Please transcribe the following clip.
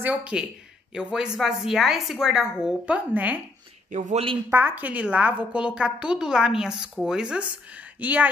Fazer o quê? Eu vou esvaziar esse guarda-roupa, né? Eu vou limpar aquele lá, vou colocar tudo lá, minhas coisas. E aí,